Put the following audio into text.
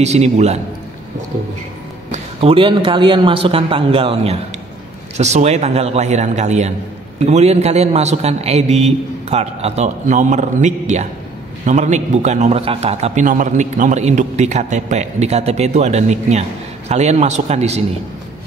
Di sini bulan. Oktober. Kemudian kalian masukkan tanggalnya sesuai tanggal kelahiran kalian. Kemudian kalian masukkan ID card atau nomor NIK ya. Nomor NIK bukan nomor KK, tapi nomor NIK, nomor induk di KTP. Di KTP itu ada NIK-nya. Kalian masukkan di sini.